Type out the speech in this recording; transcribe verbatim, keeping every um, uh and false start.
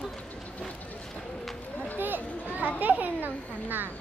立て、立てへんのかな。